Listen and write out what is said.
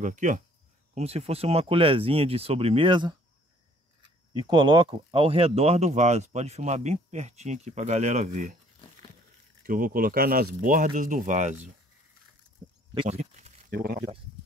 Aqui, ó, como se fosse uma colherzinha de sobremesa. E coloco ao redor do vaso. Pode filmar bem pertinho aqui pra galera ver. Que eu vou colocar nas bordas do vaso.